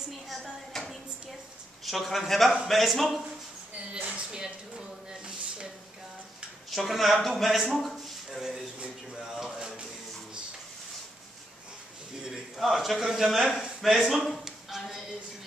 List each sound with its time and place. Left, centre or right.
0.3 s a man's voice: centre
3.9 s speech: centre
6.7 s speech: centre
8.7 s speech: right
9.2 s a sound: centre
12.5 s a man's voice: centre
13.7 s a sound: centre